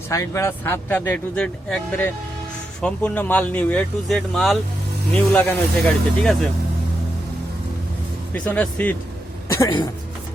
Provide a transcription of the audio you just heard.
Side বেড়া সাতটা A to Z একবারে সম্পূর্ণ মাল new, A to Z মাল নিউ লাগানো হয়েছে গাড়িতে, ঠিক আছে। পিছনের সিট।